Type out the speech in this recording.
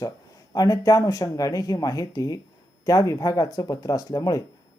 आणि त्या अनुषंगाने ही माहिती त्या विभागाचं पत्र असल्यामुळे.